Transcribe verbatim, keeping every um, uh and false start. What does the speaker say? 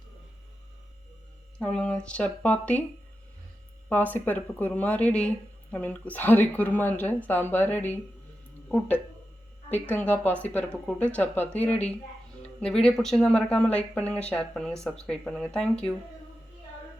அவ்வளோங்க, சப்பாத்தி பாசிப்பருப்பு குருமா ரெடி. ஐ mean sorry, குருமான்ற sambar ready. கூட்டு பீக்கங்காய் பாசிப்பருப்பு கூட்டு சப்பாத்தி ரெடி. இந்த வீடியோ பிடிச்சிருந்தா மறக்காமல் லைக் பண்ணுங்கள், ஷேர் பண்ணுங்கள், சப்ஸ்கிரைப் பண்ணுங்கள். Thank you.